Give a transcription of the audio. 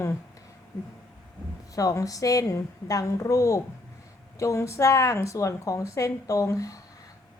สองเส้นดังรูป จงสร้างส่วนของเส้นตรง